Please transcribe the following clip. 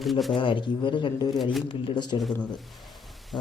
Guild player ആയിരിക്കും. ഇവർ രണ്ടുപേരും ആയിരിക്കും ഗിൽഡ് ടെസ്റ്റ് എടുക്കുന്നത്.